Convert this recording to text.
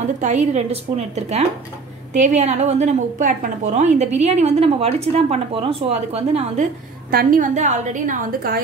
வந்து தயிர் 2 ஸ்பூன் எடுத்திருக்கேன். தேவையான அளவு வந்து நம்ம உப்பு ஆட் பண்ண போகிறோம். இந்த பிரியாணி வந்து நம்ம வடித்து தான் பண்ண போகிறோம். ஸோ அதுக்கு வந்து நான் வந்து தண்ணி வந்து ஆல்ரெடி நான் வந்து காய